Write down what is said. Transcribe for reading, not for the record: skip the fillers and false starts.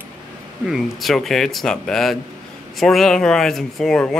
It's okay, it's not bad. Forza Horizon 4,